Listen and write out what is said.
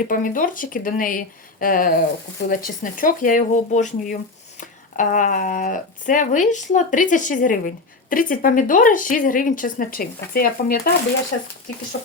Помідорчики, до неї купила чесночок, я його обожнюю. Це вийшло 36 гривень. 30 помідори, 6 гривень чесночинка. Це я пам'ятаю, бо я зараз тільки що.